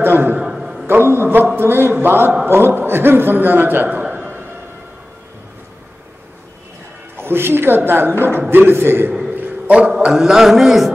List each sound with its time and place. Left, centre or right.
0.0 s a man's voice: right
0.4 s a sound: centre
0.8 s a woman's voice: right
7.2 s a woman's voice: right
9.3 s a man's voice: centre